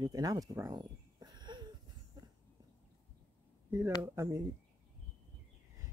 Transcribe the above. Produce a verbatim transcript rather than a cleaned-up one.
And I was grown. You know, I mean,